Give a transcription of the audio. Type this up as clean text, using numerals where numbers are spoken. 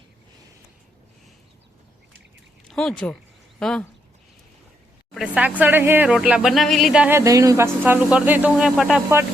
હું જો, હા, આપણે શાક સડે હે, રોટલા બનાવી લીધા હે, દહીંનું પાછું ચાલુ કરી દીધું હે ફટાફટ.